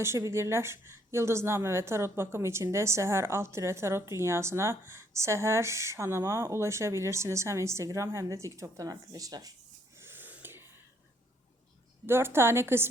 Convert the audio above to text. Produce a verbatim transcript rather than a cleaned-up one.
Ulaşabilirler. Yıldızname ve tarot bakım için de Seher alt tire tarot dünyasına, Seher Hanım'a ulaşabilirsiniz. Hem Instagram hem de TikTok'tan arkadaşlar. Dört tane kısmet.